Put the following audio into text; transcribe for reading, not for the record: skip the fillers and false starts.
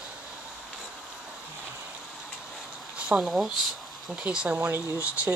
Funnels, in case I want to use two.